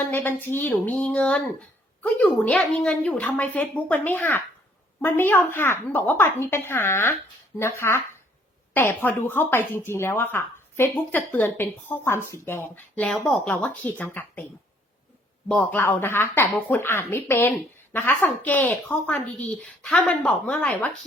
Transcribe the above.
ในบัญชีหนูมีเงิน ก็อยู่เนี่ยมีเงินอยู่ทำไม Facebook มันไม่หัก มันไม่ยอมหัก มันบอกว่าบัตรมีปัญหานะคะ แต่พอดูเข้าไปจริง ๆ แล้วอะค่ะ Facebook จะเตือนเป็นข้อความสีแดง แล้วบอกเราว่าขีดจำกัดเต็ม บอกเรานะคะ แต่บางคนอ่านไม่เป็นนะคะ สังเกตข้อความดีๆ ถ้ามันบอกเมื่อไหร่ว่า